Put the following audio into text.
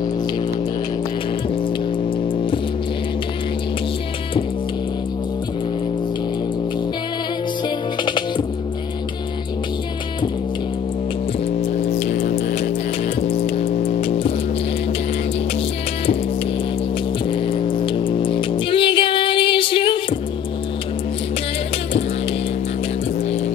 Ты мне говоришь люблю, но это в голове.